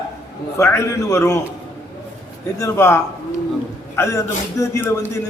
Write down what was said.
ஃபஅலுன்னு வரும். எத்தனைப்பா? அது அந்த முத்தத்தில வந்து என்ன?